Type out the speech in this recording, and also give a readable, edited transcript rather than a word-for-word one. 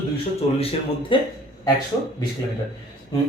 240-এর মধ্যে 120 কিলোমিটার।